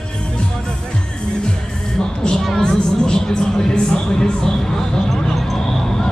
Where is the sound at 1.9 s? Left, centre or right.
Centre.